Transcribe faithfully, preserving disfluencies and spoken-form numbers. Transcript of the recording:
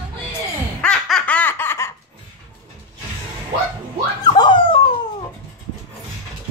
When? What? What? Oh!